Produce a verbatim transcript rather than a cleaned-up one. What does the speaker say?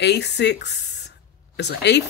A six, it's an A.